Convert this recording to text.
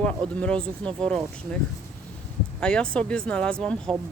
Od mrozów noworocznych. A ja sobie znalazłam hobby.